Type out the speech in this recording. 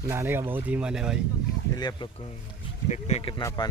नहाने का बहुत ही मन है भाई। चलिए आप लोग को देखते हैं कितना पानी।